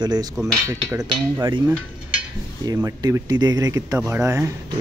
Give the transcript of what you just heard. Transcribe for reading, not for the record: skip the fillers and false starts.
चलो इसको मैं फिट करता हूँ गाड़ी में। ये मट्टी विट्टी देख रहे हैं कितना भरा है। तो।